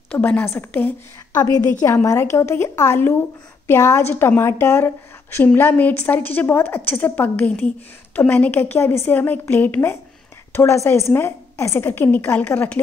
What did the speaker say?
तो बना सकते हैं। अब ये देखिए हमारा क्या होता है कि आलू, प्याज, टमाटर, शिमला मिर्च सारी चीज़ें बहुत अच्छे से पक गई थी। तो मैंने क्या किया, अब इसे हम एक प्लेट में थोड़ा सा इसमें ऐसे करके निकाल कर रख।